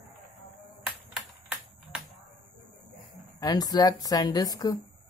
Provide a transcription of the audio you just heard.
And select SanDisk.